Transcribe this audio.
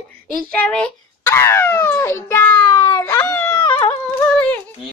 It's very. Oh, done. Oh.